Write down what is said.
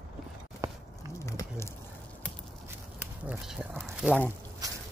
Lăng.